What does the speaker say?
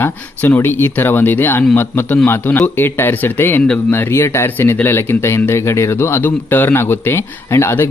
So ನೋಡಿ, ಈ ಥರ ಒಂದಿದೆ. ಆ್ಯಂಡ್ ಮತ್ತೊಂದು ಮಾತು, ಏಟ್ ಟೈರ್ಸ್ ಇರುತ್ತೆ. And rear tyres ಏನಿದೆ, ಎಲ್ಲಕ್ಕಿಂತ ಹಿಂದೆಗಡೆ ಇರೋದು, ಅದು ಟರ್ನ್ ಆಗುತ್ತೆ. ಆ್ಯಂಡ್ ಅದಕ್ಕೆ.